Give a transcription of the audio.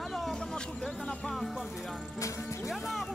Aloka amaqhudekana phansi kwambiyana. Uyalabo.